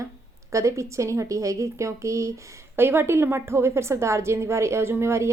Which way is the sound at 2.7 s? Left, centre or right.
Right.